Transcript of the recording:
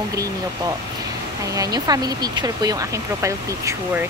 Greenio po. Ayan, yung family picture po yung aking profile picture.